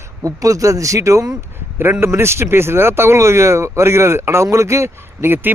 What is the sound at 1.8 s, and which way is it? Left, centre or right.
Speech, right.